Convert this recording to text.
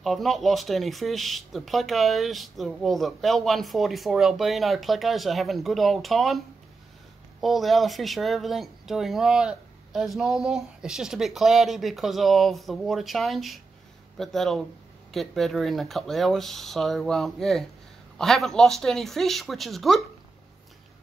I've not lost any fish. The plecos, the L144 albino plecos are having a good old time. All the other fish are everything doing right as normal. It's just a bit cloudy because of the water change, but that'll get better in a couple of hours. So yeah, I haven't lost any fish, which is good.